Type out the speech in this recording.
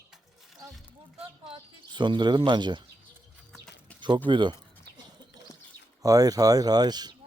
Ya burada Fatih Söndürelim bence. Çok büyüdü. Hayır, hayır, hayır.